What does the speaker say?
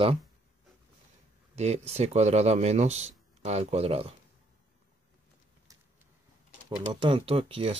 De c cuadrada menos a al cuadrado. Por lo tanto, aquí.